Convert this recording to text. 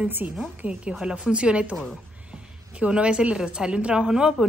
En sí, ¿no? Que ojalá funcione todo. Que uno a veces le sale un trabajo nuevo, pero